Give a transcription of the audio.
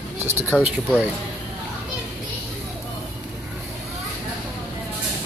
Just a coaster break.